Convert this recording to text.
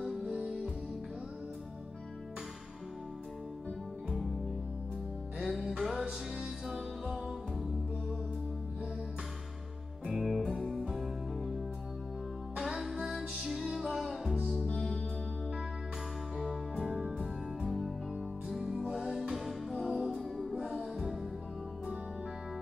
Makeup and brushes her long blonde hair, and then she'll ask me, do I look alright?